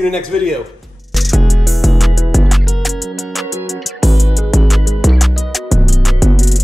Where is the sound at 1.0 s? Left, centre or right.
Centre.